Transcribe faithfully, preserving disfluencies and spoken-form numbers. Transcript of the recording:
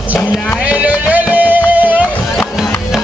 Tila elelele.